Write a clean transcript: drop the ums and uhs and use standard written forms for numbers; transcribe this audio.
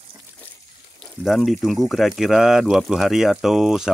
Dan ditunggu kira-kira 20 hari atau